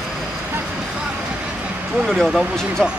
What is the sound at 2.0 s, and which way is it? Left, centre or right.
Speech, centre.